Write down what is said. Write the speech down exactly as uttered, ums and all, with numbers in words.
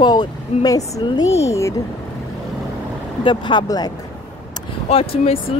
Quote, mislead the public or to mislead.